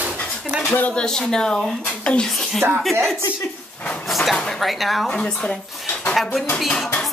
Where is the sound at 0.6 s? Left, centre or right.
Left.